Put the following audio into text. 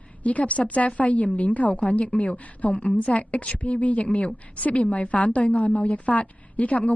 以及10隻肺炎鏈球菌疫苗同5隻 HPV 疫苗，涉嫌違反對外貿易法以及澳。